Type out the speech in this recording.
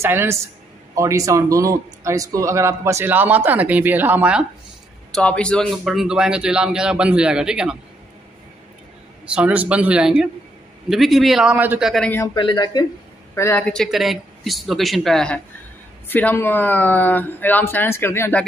Silence और रीसाउंड दोनों। और इसको अगर आपके पास अलार्म आता है ना, कहीं भी अलार्म आया तो आप इस बटन दबाएंगे तो अलार्म क्या है बंद हो जाएगा, ठीक है ना, साउंडर्स बंद हो जाएंगे। जब भी कहीं भी अलार्म आए तो क्या करेंगे हम, पहले आके चेक करें किस लोकेशन पे आया है, फिर हम अलार्म साइलेंस कर दें और जाके।